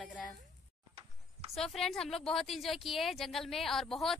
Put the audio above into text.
लग रहा है। सो फ्रेंड्स, हम लोग बहुत इंजॉय किए जंगल में और बहुत।